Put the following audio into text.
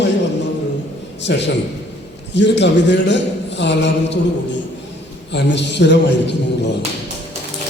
വന്ന ഒരു സെഷൻ ഈ ഒരു കവിതയുടെ ആലാപനത്തോടു കൂടി അനശ്വരമായിരിക്കുന്നു എന്നുള്ളതാണ്.